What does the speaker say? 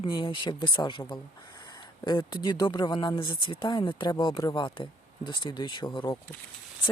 Я ще висаджувала. Тоді добре вона не зацвітає, не треба обривати до слідуючого року. Це